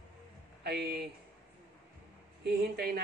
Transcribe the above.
Ay hihintay.